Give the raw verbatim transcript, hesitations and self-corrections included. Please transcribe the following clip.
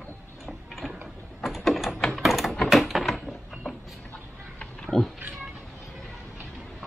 Ui.